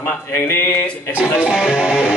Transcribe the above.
Sama, yang ini exercise.